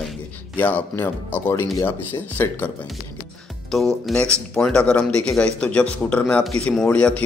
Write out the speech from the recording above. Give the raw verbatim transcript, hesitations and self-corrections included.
या अपने अकॉर्डिंगली आप इसे सेट कर पाएंगे। तो नेक्स्ट पॉइंट अगर हम देखें गाइस, तो जब स्कूटर में आप किसी मोड़ या।